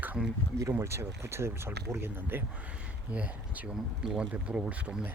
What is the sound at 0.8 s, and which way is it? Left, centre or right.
Speech, right.